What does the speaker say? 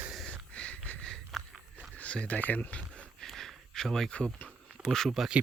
সে দেখেন সবাই খুব পশু পাখি।